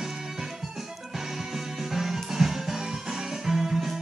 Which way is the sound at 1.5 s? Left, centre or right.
Centre.